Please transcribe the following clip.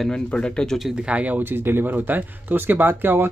Genuine product है, जो चीज़ दिखाया गया वो चीज़ डिलीवर होता है। तो उसके बाद क्या हुआ।